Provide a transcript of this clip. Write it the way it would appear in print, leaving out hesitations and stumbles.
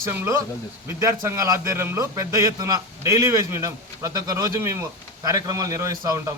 విషయంలో విద్యార్థి సంఘాల ఆధ్వర్యంలో పెద్ద ఎత్తున daily wage madam ప్రతి ఒక్క రోజు మేము కార్యక్రమాలు నిర్వహిస్తూ ఉంటాం.